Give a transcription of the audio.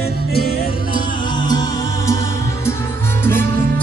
Eterna.